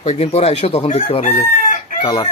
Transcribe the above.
কয়েকদিন পরে আইসো, তখন দেখতে পারবো যে কালার।